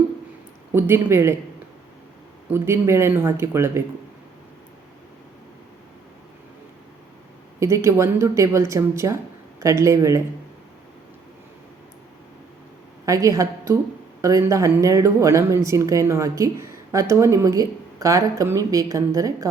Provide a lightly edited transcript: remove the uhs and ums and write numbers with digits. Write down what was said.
ಉದ್ದಿನಬೇಳೆಯನ್ನು ಹಾಕಿಕೊಳ್ಳಬೇಕು. ಇದಕ್ಕೆ 1 ಟೇಬಲ್ ಚಮಚ ಕಡಲೆಬೇಳೆ, ಹಾಗೆ 10ರಿಂದ 12 ಒಣಮೆಣಸಿನ್ಕಾಯನ್ನು ಹಾಕಿ, ಅಥವಾ ನಿಮಗೆ ಖಾರ ಕಮ್ಮಿ ಬೇಕಂದರೆ.